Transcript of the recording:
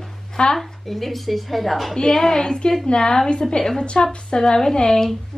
Huh? He lifts his head up a bit now. Yeah, he's good now. He's a bit of a chubster though, isn't he?